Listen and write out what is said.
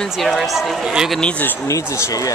University. 有一个女子学院。